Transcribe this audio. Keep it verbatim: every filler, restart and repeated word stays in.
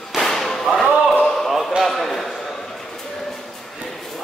Хорош! Балл красному.